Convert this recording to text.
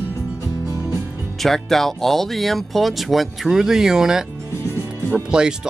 Checked out all the inputs, went through the unit, replaced